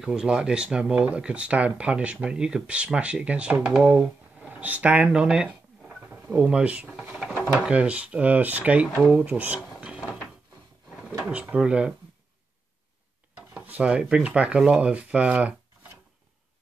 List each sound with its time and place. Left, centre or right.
0.0 s speech: centre
3.7 s a sound: centre
6.3 s speech: centre
6.9 s drawer open or close: centre
7.5 s speech: centre
9.8 s mechanisms: centre
11.2 s speech: centre
13.5 s speech: right